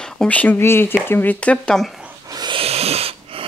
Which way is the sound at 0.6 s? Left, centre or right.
Left.